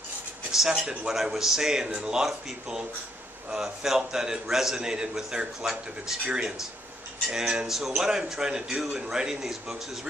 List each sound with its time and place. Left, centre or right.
0.5 s a man's voice: centre